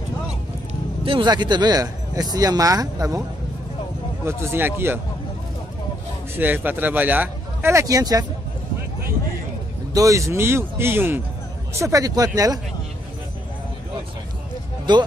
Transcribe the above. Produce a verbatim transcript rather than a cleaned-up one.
Temos aqui também, ó, essa Yamaha, tá bom? Motozinho aqui, ó. Serve pra trabalhar. Ela é quinhentos, chefe? dois mil e um. O senhor pede quanto nela? Do...